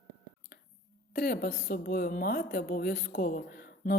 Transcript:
Треба з собою мати обов'язково.